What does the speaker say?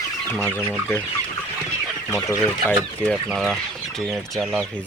মাঝে মধ্যে মোটরের পাইপ দিয়ে আপনারা টিনের চালা।